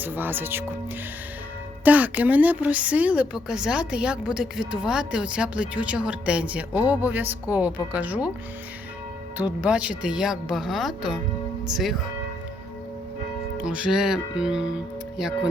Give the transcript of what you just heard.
Вазочку. Так, і мене просили показати, як буде квітувати оця плетюча гортензія. Обов'язково покажу. Тут бачите, як багато цих вже, як вони.